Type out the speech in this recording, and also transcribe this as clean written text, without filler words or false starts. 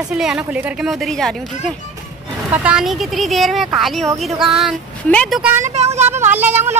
ऐसे ले आना खुले करके, मैं उधर ही जा रही हूँ, ठीक है। पता नहीं कितनी देर में खाली होगी दुकान। मैं दुकान पे हूँ जहाँ पे बाहर ले जाऊँगा।